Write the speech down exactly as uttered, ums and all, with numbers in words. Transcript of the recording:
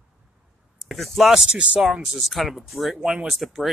The last two songs was kind of a bridge. One was the bridge.